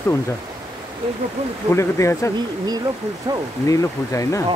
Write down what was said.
कस्तो हुन्छ? यसको फुल फुलेको देखाएको छ? निलो फुल्छ हौ। निलो फुल्छ होइन?